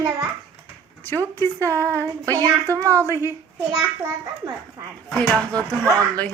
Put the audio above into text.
Ne var? Çok güzel. Bayıldım vallahi. Ferahladı mı sen de? Ferahladım vallahi.